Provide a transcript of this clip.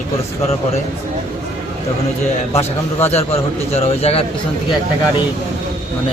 Cross করার পরে তখন ওই যে বাসাকামরু বাজার পর হট্টিচড়া ওই জায়গার পিছন থেকে একটা গাড়ি মানে।